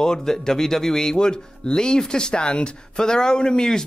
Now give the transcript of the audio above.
That WWE would leave to stand for their own amusement.